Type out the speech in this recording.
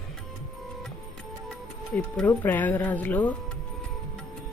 ఇప్పుడు ప్రయాగరాజ్లో.